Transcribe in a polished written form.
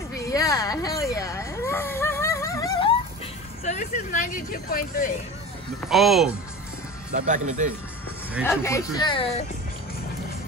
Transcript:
Yeah, hell yeah. So this is 92.3. Oh. Like back in the day. Okay, sure.